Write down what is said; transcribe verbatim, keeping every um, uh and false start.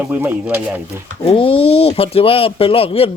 บื้อมาอีกว่าใหญ่ติ โอ้พัดสิว่าไปลอกเลียน